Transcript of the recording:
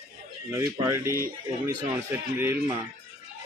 નવી પારડી 1968ની રેલમાં.